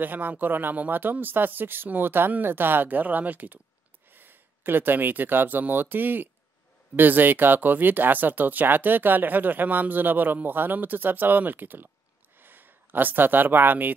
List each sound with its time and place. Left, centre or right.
0.0 s speech: right